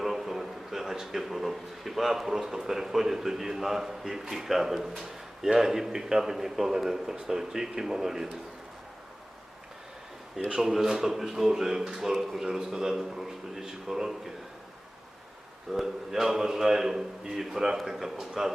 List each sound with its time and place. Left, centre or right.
0.0 s a man's voice: centre
10.5 s a man's voice: centre
15.7 s a man's voice: centre